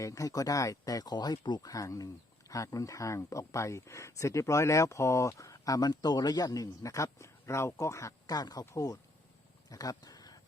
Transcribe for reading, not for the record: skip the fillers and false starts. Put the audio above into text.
งให้ก็ได้ แต่ขอให้ปลูกห่างหนึ่งหากมันห่างออกไป เสร็จเรียบร้อยแล้วพอมันโตระยะหนึ่งนะครับ เราก็หักก้านข้าวโพด นะครับ